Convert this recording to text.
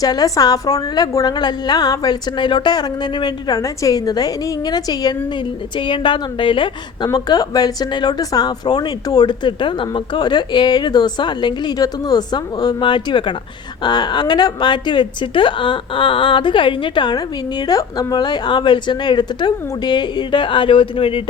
സാഫ്രോണിലെ ഗുണങ്ങളെല്ലാം ആ വെളിച്ചെണ്ണയിലോട്ട് ഇറങ്ങുന്നതിന് വേണ്ടിയിട്ടാണ് ചെയ്യുന്നത്. ഇനി ഇങ്ങനെ ചെയ്യേണ്ടെന്നുണ്ടെങ്കിൽ നമുക്ക് വെളിച്ചെണ്ണയിലോട്ട് സാഫ്രോൺ ഇട്ട് കൊടുത്തിട്ട് നമുക്ക് ഒരു 7 ദിവസം അല്ലെങ്കിൽ 21 ദിവസം മാറ്റി വെക്കണം. അങ്ങനെ മാറ്റി വെച്ചിട്ട് അത് കഴിഞ്ഞിട്ടാണ് പിന്നീട് നമ്മൾ ആ വെളിച്ചെണ്ണ എടുത്തിട്ട് മുടിയുടെ ആരോഗ്യത്തിന് വേണ്ടിയിട്ട്.